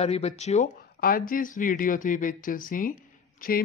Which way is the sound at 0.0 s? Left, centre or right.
Left.